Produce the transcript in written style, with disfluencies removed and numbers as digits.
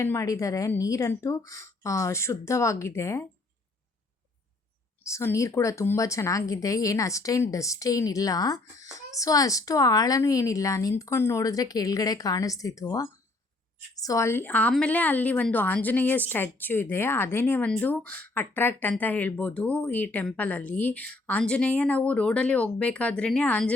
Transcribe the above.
ಮಾಡಿದ್ದಾರೆ. ನೀರಂತೂ ಶುದ್ಧವಾಗಿದೆ. ಸೊ ನೀರು ಕೂಡ ತುಂಬ ಚೆನ್ನಾಗಿದೆ. ಏನು ಅಷ್ಟೇನು ಡಸ್ಟ್ ಏನಿಲ್ಲ. ಸೊ ಅಷ್ಟು ಆಳನೂ ಏನಿಲ್ಲ, ನಿಂತ್ಕೊಂಡು ನೋಡಿದ್ರೆ ಕೆಳಗಡೆ ಕಾಣಿಸ್ತಿತ್ತು. ಸೊ ಅಲ್ಲಿ ಆಮೇಲೆ ಅಲ್ಲಿ ಒಂದು ಆಂಜನೇಯ ಸ್ಟ್ಯಾಚ್ಯೂ ಇದೆ, ಅದೇನೇ ಒಂದು ಅಟ್ರಾಕ್ಟ್ ಅಂತ ಹೇಳ್ಬೋದು ಈ ಟೆಂಪಲಲ್ಲಿ. ಆಂಜನೇಯ ನಾವು ರೋಡಲ್ಲಿ ಹೋಗ್ಬೇಕಾದ್ರೇ.